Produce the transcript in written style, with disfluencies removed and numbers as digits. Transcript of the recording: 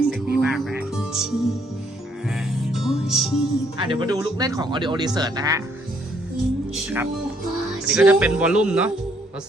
เสียงดีมากนะฮะ เดี๋ยวมาดูลูกเล่นของ Audio Research นะฮะ ครับ อันนี้ก็จะเป็น volume เนาะลด